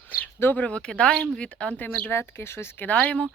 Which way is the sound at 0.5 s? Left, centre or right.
Left.